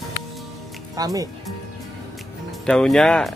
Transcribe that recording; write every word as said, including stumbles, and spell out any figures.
Kami. Daunnya.